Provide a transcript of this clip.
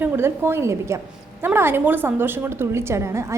കൂടുതൽ കോയിൻ ലഭിക്കാം. നമ്മുടെ അനുമോൾ സന്തോഷം കൊണ്ട് തുള്ളിച്ചാടാണ്.